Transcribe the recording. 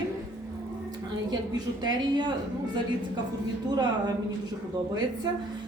Як біжутерія, ну, взагалі така фурнітура мені дуже подобається.